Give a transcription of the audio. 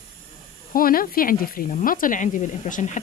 هون في عندي frenum ما طلع عندي بال impression.